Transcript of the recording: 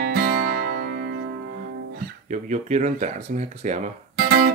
Yo quiero entrar, se me hace que se llama.